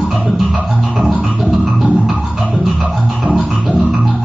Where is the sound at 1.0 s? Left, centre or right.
Right.